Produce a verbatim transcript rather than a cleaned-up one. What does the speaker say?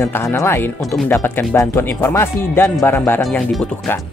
Tahanan lain untuk mendapatkan bantuan informasi dan barang-barang yang dibutuhkan.